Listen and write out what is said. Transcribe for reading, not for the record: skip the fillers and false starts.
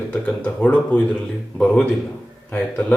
ಇರ್ತಕ್ಕಂಥ ಹೊಳಪು ಇದರಲ್ಲಿ ಬರೋದಿಲ್ಲ. ಆಯ್ತಲ್ಲ?